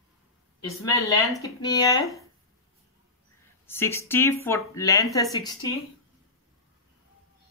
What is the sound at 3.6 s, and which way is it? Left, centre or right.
Speech, centre.